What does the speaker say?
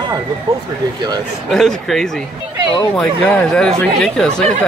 God, we're both ridiculous. That is crazy. Oh my gosh, that is ridiculous. Look at